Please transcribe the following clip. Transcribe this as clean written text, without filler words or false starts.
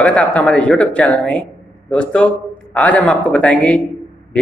स्वागत है आपका हमारे YouTube channel में। दोस्तों आज हम आपको बताएंगे।